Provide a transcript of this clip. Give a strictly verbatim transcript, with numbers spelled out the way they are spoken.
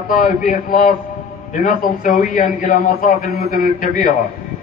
بإخلاص لنصل سويا إلى مصاف المدن الكبيرة.